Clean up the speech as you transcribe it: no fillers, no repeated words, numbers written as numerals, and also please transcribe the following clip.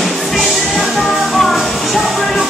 Світле того, що.